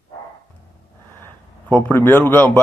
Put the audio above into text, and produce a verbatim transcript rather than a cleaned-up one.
Foi o primeiro gambá.